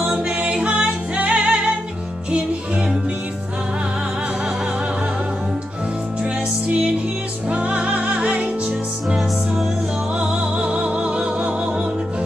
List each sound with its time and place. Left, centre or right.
0.4 s music: right
7.4 s music: right
10.1 s music: centre